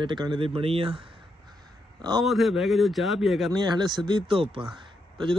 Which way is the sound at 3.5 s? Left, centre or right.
Centre.